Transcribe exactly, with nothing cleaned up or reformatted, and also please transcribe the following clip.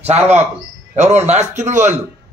చార్వాకులు ఎవరో నాస్తికులు వాళ్ళు.